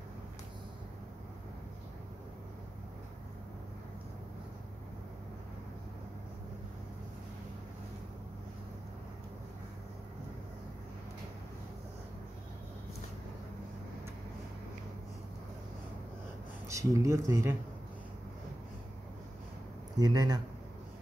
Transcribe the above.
Xì liếc gì đấy? Nhìn đây nào.